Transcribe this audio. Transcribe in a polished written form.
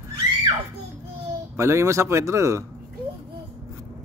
Paluin mo sa puwet, Ro.